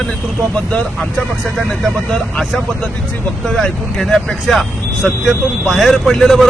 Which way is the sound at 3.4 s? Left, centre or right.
Centre.